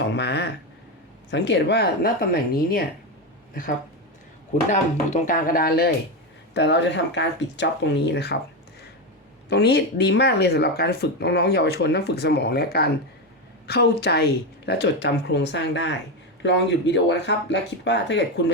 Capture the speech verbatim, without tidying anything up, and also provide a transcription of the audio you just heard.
สองม้า สังเกตว่าณตำแหน่งนี้เนี่ย นะครับ ขุนดำอยู่ตรงกลางกระดานเลย แต่เราจะทำการปิดจ็อบตรงนี้นะครับ ตรงนี้ดีมากเลยสำหรับการฝึกน้องๆเยาวชนทั้งฝึกสมองและการ เข้าใจและจดจำโครงสร้างได้ ลองหยุดวิดีโอนะครับ และคิดว่าถ้าเกิดคุณ